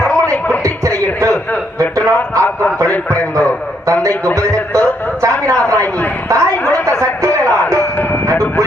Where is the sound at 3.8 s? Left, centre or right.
Right.